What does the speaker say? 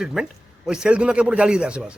Treatment, ওই সেলগুলোকে পুরো জ্বালিয়ে দেয় আশেপাশে।